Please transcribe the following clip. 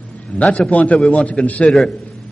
And that's a point that we want to consider.